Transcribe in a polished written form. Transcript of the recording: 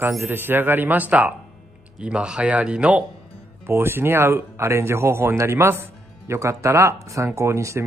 感じで仕上がりました。今流行りの帽子に合うアレンジ方法になります。よかったら参考にしてみ